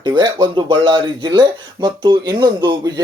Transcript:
ಒಂದು ಬಳ್ಳಾರಿ ಜಿಲ್ಲೆ ಮತ್ತು ಇನ್ನೊಂದು ವಿಜಯ.